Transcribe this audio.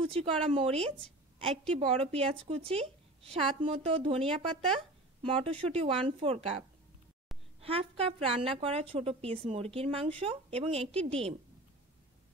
কুচি করা মরিচ, একটি বড় পেঁয়াজ কুচি, স্বাদ মতো ধনিয়া পাতা, মটরশুঁটি 1/4 cup, half cup রান্না করা ছোট পিস মুরগির মাংস এবং একটি ডিম।